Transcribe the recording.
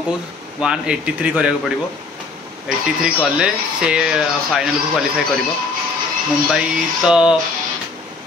183 କରିବାକୁ ପଡ଼ିବ। 83 କଲେ ସେ ଫାଇନାଲକୁ କ୍ୱାଲିଫାଏ କରିବ। ମୁମ୍ବାଇ ତ।